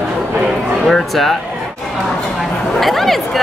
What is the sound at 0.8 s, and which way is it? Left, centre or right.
Speech, centre.